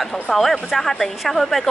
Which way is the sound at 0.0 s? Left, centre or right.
Centre.